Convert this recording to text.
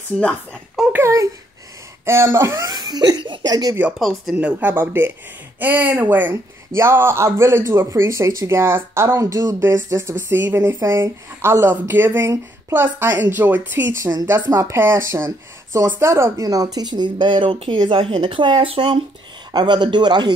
Nothing. Okay? And I give you a post-it note. How about that? Anyway, y'all, I really do appreciate you guys. I don't do this just to receive anything. I love giving. Plus, I enjoy teaching. That's my passion. So instead of, you know, teaching these bad old kids out here in the classroom, I'd rather do it out here.